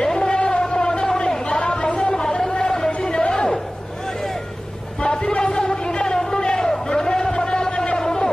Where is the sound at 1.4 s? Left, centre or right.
Left.